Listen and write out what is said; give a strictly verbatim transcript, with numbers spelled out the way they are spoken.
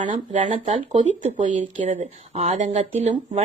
மனம் ரணத்தால் கொதித்து போயிருக்கிறது. ஆதங்கத்திலும்.